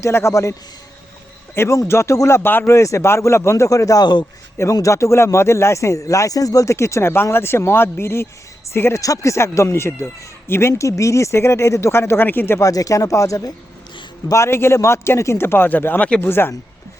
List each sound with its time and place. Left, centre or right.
0.0 s speech: left
1.5 s speech: left
2.6 s speech: left
4.0 s a man's voice: left
4.7 s speech: left
12.5 s speech: left
14.3 s speech: left